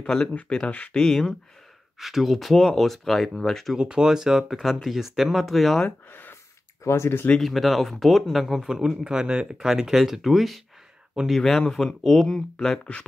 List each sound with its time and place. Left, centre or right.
0.0 s speech: centre
0.3 s speech: left
0.9 s speech: centre
2.0 s speech: centre
3.7 s speech: centre
5.9 s speech: left
6.8 s speech: left
7.3 s speech: centre